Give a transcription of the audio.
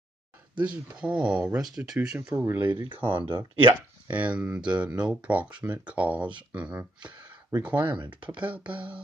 This is Paul. Restitution for related conduct. Yeah. And no proximate cause requirement. Pow, pow, pow.